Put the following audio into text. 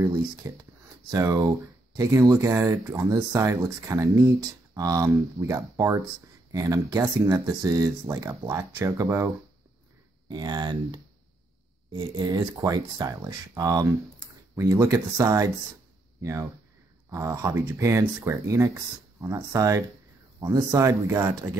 Release kit. So taking a look at it on this side, it looks kind of neat. We got Bartz, and I'm guessing that this is like a black Chocobo, and it is quite stylish. When you look at the sides, you know, Hobby Japan, Square Enix on that side. On this side, we got,